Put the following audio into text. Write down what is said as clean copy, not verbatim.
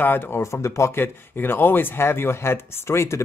Or from the pocket. You're going to always have your head straight to the